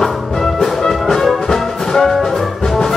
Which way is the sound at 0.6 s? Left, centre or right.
Centre.